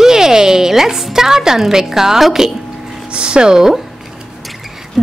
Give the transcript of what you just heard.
Yay! Let's start, Anvika. Okay, so